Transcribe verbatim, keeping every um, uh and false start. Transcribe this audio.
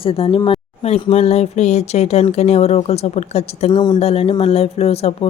దాన్ని మనకి మన లైఫ్లో ఏది చేయడానికైనా ఎవరో ఒకరు సపోర్ట్ ఖచ్చితంగా ఉండాలని మన లైఫ్లో సపోర్ట్.